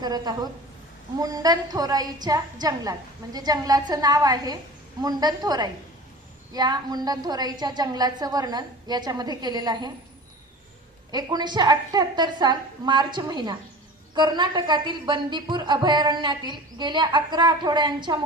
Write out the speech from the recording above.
करत आहोत मुंडन थोराईच्या जंगलात, म्हणजे जंगलाचं नाव आहे मुंडन थोराई. या मुंडन थोराईच्या जंगलाचं वर्णन याच्यामध्ये केलेलं आहे. 1978 साल मार्च महिना, कर्नाटकातील बंदीपूर अभयारण्यातील गेल्या 11 आठवड्यांच्या.